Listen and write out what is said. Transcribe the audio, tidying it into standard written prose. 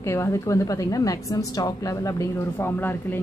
ஓகேவா? அதுக்கு வந்து பார்த்தீங்கன்னா maximum stock level அப்படிங்கிற ஒரு ஃபார்முலா இருக்கு.